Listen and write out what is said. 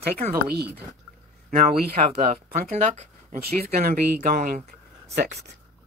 Taking the lead. Now we have the Pumpkin Duck, and she's going to be going sixth.